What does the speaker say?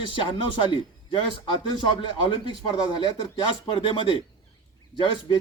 96 साली ज्यावेळेस Athens Olympic स्पर्धा झाल्या, तर त्या स्पर्धेमध्ये ज्यावेळेस.